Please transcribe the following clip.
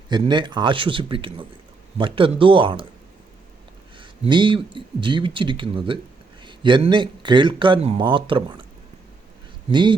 എന്നെ ആശ്വസിപ്പിക്കുന്നത് മറ്റെന്തോ ആണ്. നീ ജീവിച്ചിരിക്കുന്നത് എന്നെ കേൾക്കാൻ മാത്രമാണ്. നീ.